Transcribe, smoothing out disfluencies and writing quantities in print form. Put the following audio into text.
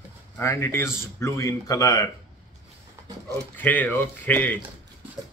And it is blue in colour. Okay.